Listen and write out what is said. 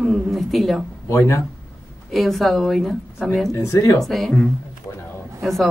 Un estilo. ¿Boina? He usado boina también. ¿En serio? Sí. Buena. He usado.